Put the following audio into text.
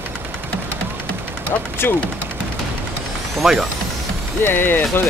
あっちゅう。お前が。いやいやいや、それ。